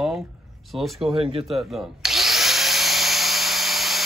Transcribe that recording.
So let's go ahead and get that done.